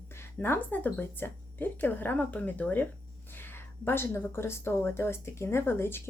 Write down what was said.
Нам знадобиться пів кілограма помідорів. Бажано використовувати ось такі невеличкі.